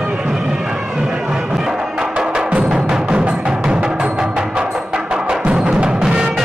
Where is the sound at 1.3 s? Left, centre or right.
Centre.